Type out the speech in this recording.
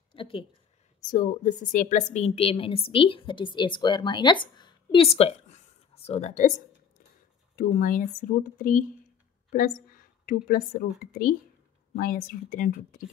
Okay, so this is a plus b into a minus b, that is a square minus b square. So that is 2 minus root 3 plus 2 plus root 3 minus root 3 and root 3.